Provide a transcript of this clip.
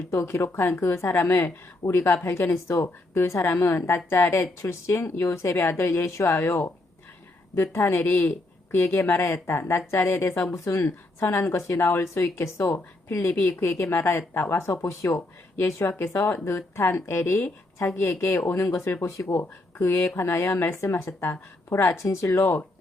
또 기록한 그 사람을 우리가 발견했소. 그 사람은 나자렛 출신 요셉의 아들 예슈아요. 느타넬이 그에게 말하였다. 나자렛에서 무슨 선한 것이 나올 수 있겠소? 필립이 그에게 말하였다. 와서 보시오. 예슈아께서 느타넬이 자기에게 오는 것을 보시고 그에 관하여 말씀하셨다. 보라, 진실로.